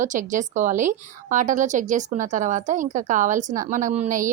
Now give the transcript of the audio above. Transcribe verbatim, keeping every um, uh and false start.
Check చేసుకోవాలి. వాటర్లో check చేసుకున్న తర్వాత ఇంకా కావాల్సిన మనం నెయ్యి.